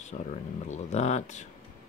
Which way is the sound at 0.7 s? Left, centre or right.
Left.